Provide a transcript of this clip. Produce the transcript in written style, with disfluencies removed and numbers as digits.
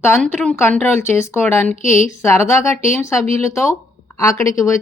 తంత్రం కంట్రోల్ చేసుకోవడానికి సరదాగా టీం సభ్యులతో అక్కడికి.